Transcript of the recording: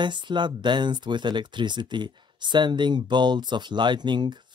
Tesla danced with electricity, sending bolts of lightning,